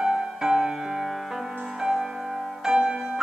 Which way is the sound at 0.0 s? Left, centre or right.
Right.